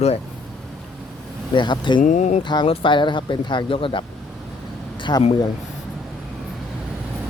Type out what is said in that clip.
ด้วย เนี่ยครับถึงทางรถไฟแล้วนะครับ เป็นทางยกระดับ ข้ามเมือง